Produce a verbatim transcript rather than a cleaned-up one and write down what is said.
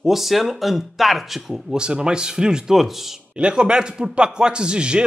O Oceano Antártico, o oceano mais frio de todos. Ele é coberto por pacotes de gelo.